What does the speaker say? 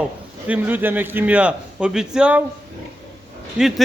Тим людям, яким я обіцяв. І